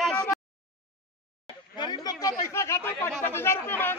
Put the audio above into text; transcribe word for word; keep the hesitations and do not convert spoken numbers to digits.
गरीब लोग का पैसा खाते पाँच पाँच हजार रुपये मांग।